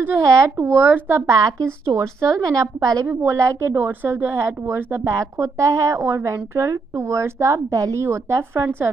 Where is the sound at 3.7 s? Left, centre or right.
Right.